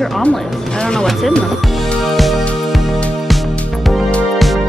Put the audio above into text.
Omelets. I don't know what's in them.